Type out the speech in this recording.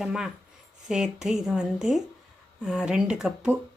சேர்த்து இது வந்து 2 கப்பு.